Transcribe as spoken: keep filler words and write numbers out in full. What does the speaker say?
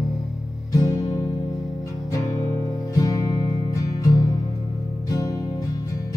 (no speech)